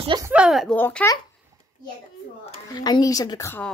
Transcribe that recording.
Is this for water? Yeah, that's water. And these are the cards.